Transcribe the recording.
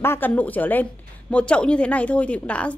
3 cần nụ trở lên. Một chậu như thế này thôi thì cũng đã.